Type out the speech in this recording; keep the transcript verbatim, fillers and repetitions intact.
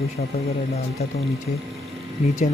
शापर वगैरह डालता तो नीचे नीचे।